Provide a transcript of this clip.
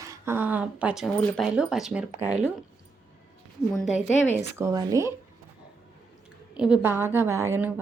ఉల్లిపాయలు, పచ్చిమిరపకాయలు ముందైతే వేసుకోవాలి. ఇవి బాగా వేగనివ్వాలి.